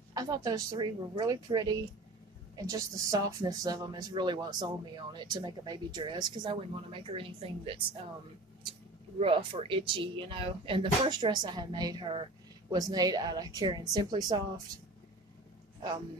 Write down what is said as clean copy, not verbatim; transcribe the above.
I thought those three were really pretty, and just the softness of them is really what sold me on it to make a baby dress, because I wouldn't want to make her anything that's rough or itchy, you know. And the first dress I had made her was made out of Caron Simply Soft.